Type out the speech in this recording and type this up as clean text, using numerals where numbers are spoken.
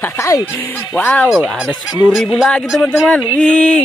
Wow, ada 10.000 lagi teman-teman. Wih.